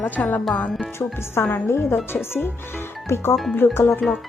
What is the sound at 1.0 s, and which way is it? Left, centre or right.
A woman's voice, left.